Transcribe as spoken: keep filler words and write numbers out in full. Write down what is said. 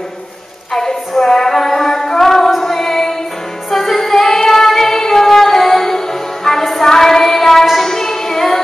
I could swear my heart grows wings. So today at eight eleven, I decided I should meet him.